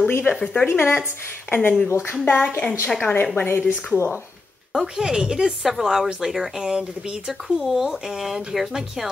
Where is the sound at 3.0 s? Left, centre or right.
Left.